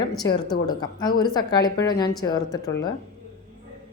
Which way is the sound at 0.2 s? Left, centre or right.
Centre.